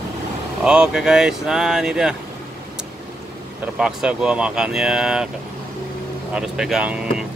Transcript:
Oke guys, nah ini dia. Terpaksa gua makannya harus pegang.